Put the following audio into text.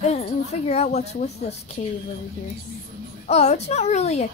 And figure out what's with this cave over here. Oh, it's not really a